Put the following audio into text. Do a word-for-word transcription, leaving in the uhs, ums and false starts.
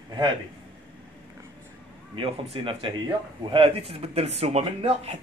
هذه مية وخمسين الف حتى هي، وهذه تتبدل السومه منا. حتى.